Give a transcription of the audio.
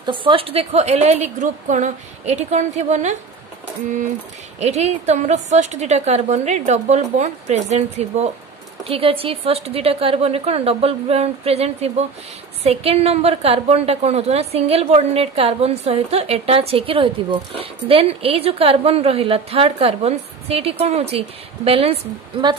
ତ ଫର୍ଷ୍ଟ ଦେଖ, ଏଲାଇଲିକ୍ ଗ୍ରୁପ କ'ଣ? ଏଠି କ'ଣ ଥିବ ନା, ଏଠି ତମର ଫର୍ଷ୍ଟ ଦୁଇଟା କାର୍ବନରେ double bond present ଥିବ, ଠିକ ଅଛି? ଫର୍ଷ୍ଟ ଦୁଇଟା କାର୍ବନରେ କ'ଣ double bond present ଥିବ। ସେକେଣ୍ଡ ନମ୍ବର କାର୍ବନଟା କ'ଣ ହଉଥିବ ନା single bonded carbon ସହିତ ଆଟାଚ୍ ହେଇକି ରହିଥିବ। ଦେନ୍ ଏଇ ଯୋଉ କାର୍ବନ ରହିଲା, ଥାର୍ଡ କାର୍ବନ, ସେଇଠି କ'ଣ ହଉଛି? ବାଲାନ୍ସ ବା।